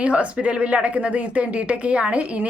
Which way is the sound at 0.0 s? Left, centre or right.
Right.